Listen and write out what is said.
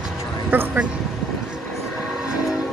Record.